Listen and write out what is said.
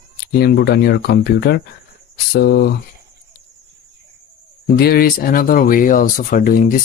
Clean boot on your computer. So there is another way also for doing this.